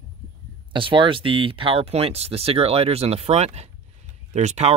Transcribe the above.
As far as the power points, the cigarette lighters in the front, there's power